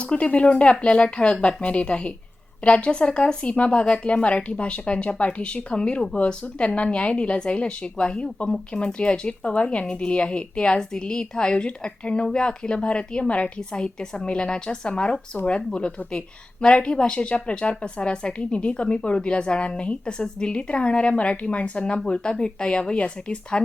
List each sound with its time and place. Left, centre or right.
0.0 s a woman's voice: left